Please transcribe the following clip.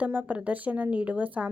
ಉತ್ತಮ ಪ್ರದರ್ಶನ ನೀಡುವ.